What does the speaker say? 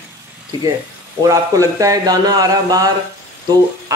ठीक है। और आपको लगता है दाना आ रहा बाहर, तो।